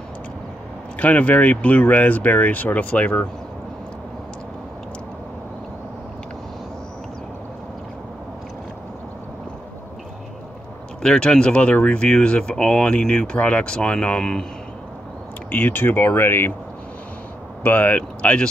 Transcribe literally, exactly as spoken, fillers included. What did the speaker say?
Kind of very blue raspberry sort of flavor. There are tons of other reviews of Alani Nu products on um, YouTube already, but I just